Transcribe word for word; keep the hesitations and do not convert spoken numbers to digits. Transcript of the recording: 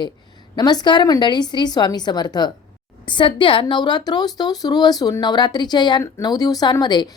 नमस्कार मंडळी, श्री स्वामी समर्थ. सध्या नवरात्रोत्सव सुरू असून नवरात्रीच्या या नऊ दिवसांमध्ये.